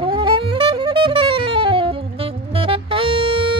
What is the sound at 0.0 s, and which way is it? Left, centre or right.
Saxophone, right.